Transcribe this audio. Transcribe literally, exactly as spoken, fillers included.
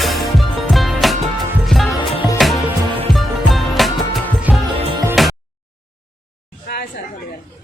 Sir.